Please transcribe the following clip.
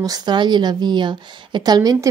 Mostrargli la via, è talmente.